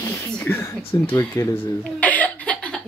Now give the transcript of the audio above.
Sintwekele sis.